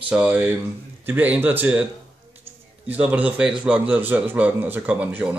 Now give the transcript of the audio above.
Så det bliver ændret til, at i stedet for at det hedder fredagsvloggen, så hedder det søndagsvloggen, og så kommer den sjov.